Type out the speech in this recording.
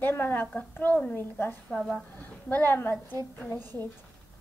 Temal hakkab pruun vill kasvama. Mõlemad ütlesid.